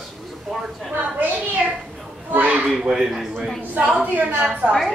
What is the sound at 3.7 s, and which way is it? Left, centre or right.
A woman's voice, right.